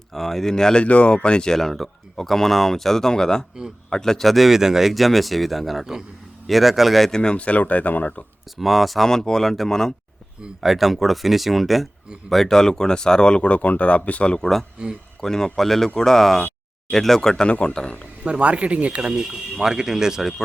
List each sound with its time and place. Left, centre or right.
0.1 s speech: centre
0.9 s speech: left; by 7.1 s centre
7.1 s speech: centre
8.5 s speech: centre
10.6 s speech: centre
17.5 s speech: left
18.3 s speech: right
19.6 s speech: centre